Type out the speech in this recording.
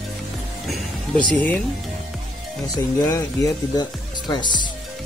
Bersihin ya, sehingga dia tidak stres.